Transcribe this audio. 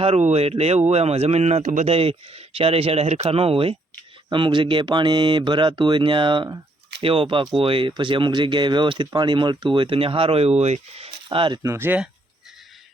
સારું હોય, એટલે એવું હોય. આમાં જમીનના તો બધાય ચારે ચારે સરખા ન હોય. અમુક જગ્યાએ પાણી ભરાતું હોય ત્યાં એવો પાક હોય, પછી અમુક જગ્યાએ વ્યવસ્થિત પાણી મળતું હોય તો ત્યાં સારો એવો હોય. આ રીતનું છે.